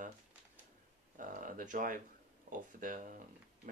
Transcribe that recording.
the drive of the.